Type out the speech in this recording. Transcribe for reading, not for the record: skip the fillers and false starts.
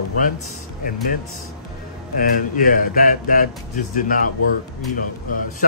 Runtz and Mints. And yeah, that just did not work. You know, shout